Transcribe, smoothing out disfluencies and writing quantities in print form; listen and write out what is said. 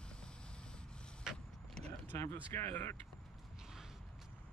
Yeah, time for the skyhook.